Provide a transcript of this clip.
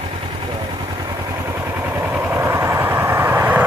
Так.